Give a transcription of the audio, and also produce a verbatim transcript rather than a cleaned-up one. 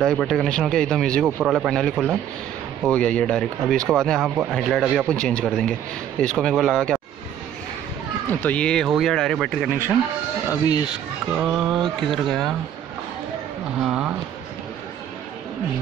Direct battery connection हो गया, एकदम ईजी को ऊपर वाला पैनल ही खोलना हो गया ये डायरेक्ट। अभी इसके बाद में हम हेडलाइट अभी अपन चेंज कर देंगे। तो इसको मैं एक बार लगा के, तो ये हो गया direct battery connection. अभी इसका किधर गया, हाँ।